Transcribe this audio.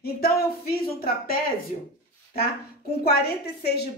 Então, eu fiz um trapézio, tá? Com 46 de